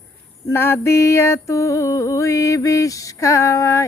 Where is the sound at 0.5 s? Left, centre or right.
Left.